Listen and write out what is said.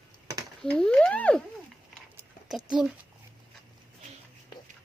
จะกิน